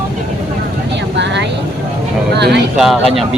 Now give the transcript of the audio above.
Ano yung bahay? Oo, dun sa kanyang.